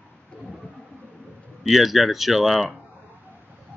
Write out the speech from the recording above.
You guys got to chill out.